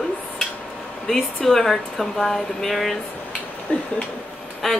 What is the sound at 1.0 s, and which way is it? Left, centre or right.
Speech, centre.